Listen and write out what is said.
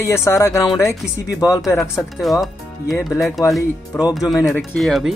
ये सारा ग्राउंड है, किसी भी बॉल पे रख सकते हो आप। ये ब्लैक वाली प्रोब जो मैंने रखी है अभी।